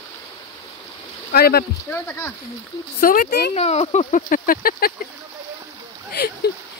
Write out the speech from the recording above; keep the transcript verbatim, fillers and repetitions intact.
Órale, papi. Súbete. No.